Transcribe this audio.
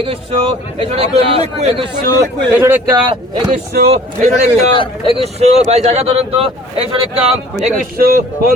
2100, 100 টাকা, 2100, 100 টাকা, 2100, 100 টাকা, 2100। ভাই, জায়গা ধরেন তো। 100 টাকা, 2100।